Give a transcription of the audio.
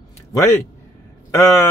Vous voyez?